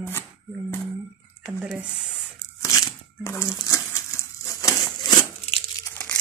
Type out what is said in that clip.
Yung address. Tanggalin ko.